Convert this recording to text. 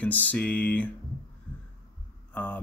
Can see.